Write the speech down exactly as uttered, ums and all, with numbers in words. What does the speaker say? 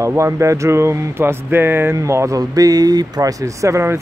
One bedroom plus den, Model B, price is seven hundred.